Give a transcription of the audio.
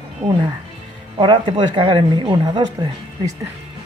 Una. Ahora te puedes cagar en mí. Una, dos, tres. Lista.